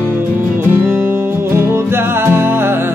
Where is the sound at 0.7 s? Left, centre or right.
Right.